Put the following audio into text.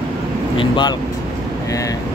In bulk. Ayan.